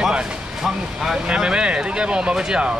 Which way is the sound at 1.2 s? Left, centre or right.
Right.